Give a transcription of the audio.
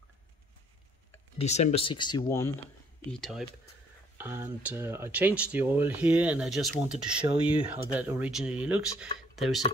December 61 E-Type, and I changed the oil here, and I just wanted to show you how that originally looks. There is a